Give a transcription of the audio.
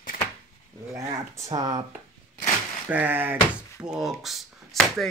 Laptop, bags, books,